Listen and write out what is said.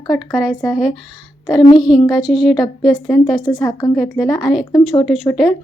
Cut करायचं आहे. तर मी हिंगाची जी डब्बी असते त्याचं झाकण घेतलेलं आणि एकदम छोटे छोटे.